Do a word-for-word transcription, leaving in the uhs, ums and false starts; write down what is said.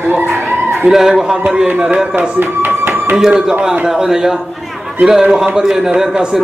Ilaahay waxaan baryaynaa reerkaasi in yaroo duca aan raacinayaa. Ilaahay waxaan baryaynaa reerkaasi.